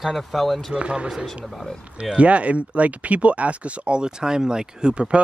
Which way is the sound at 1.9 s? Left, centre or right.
Right.